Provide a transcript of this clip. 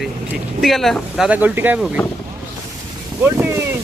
ठीक. किती गेला दादा? गोल्टी काय भाव गेली? गोल्टी.